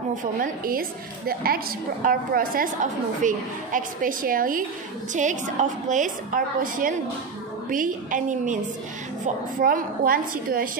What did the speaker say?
Movement is the act or process of moving, especially change of place or position by any means, from one situation.